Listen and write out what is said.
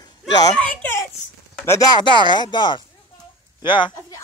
Ja. Kijk eens! Nee, daar, daar, hè, daar. Ja.